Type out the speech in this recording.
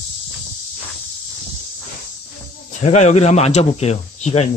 제가 여기를 한번 앉아볼게요. 기가 있는.